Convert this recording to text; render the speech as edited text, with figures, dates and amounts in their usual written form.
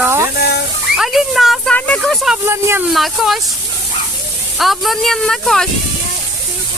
Alinda sen de koş ablanın yanına koş. Ablanın yanına koş.